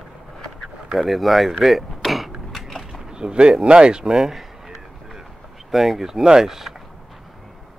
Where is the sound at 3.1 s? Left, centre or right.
Right.